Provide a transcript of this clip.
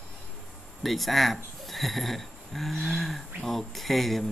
ដេកស្អាត។ OK។